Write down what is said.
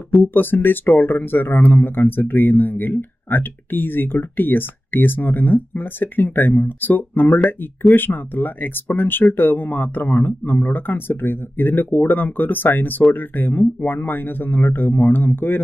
2% tolerance എററാണ് നമ്മൾ consider ചെയ്യുന്നതെങ്കിൽ at T is equal to TS, TS എന്ന് പറയുന്നത് നമ്മുടെ സെറ്റിലിംഗ് ടൈമാണ്. സോ നമ്മളുടെ ഇക്വേഷനകത്തുള്ള എക്സ്പൊണൻഷ്യൽ ടേം മാത്രമാണ് നമ്മളിവിടെ കൺസിഡർ ചെയ്തത്. ഇതിന്റെ കൂടെ നമുക്കൊരു സൈനസോയിഡൽ ടേമും 1 മൈനസ് എന്നുള്ള ടേമുമാണ് നമുക്ക് വരുന്നത്.